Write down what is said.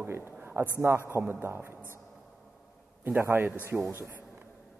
Als Nachkomme Davids in der Reihe des Josef.